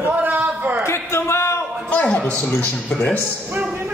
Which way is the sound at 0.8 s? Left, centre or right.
Left.